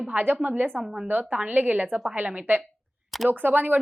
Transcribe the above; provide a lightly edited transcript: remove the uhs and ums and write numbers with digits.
भाजपमधले संबंध ताणले गेल्याचं पाहायला मिळतंय. लोकसभा.